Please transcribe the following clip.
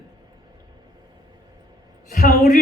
사울이.